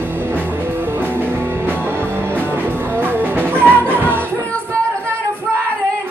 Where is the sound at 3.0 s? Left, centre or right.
Right.